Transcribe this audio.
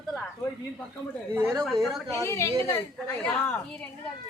ఈ ఏరియా కాదు, ఈ ఏరియా ఇక్కడే. ఈ రెండు.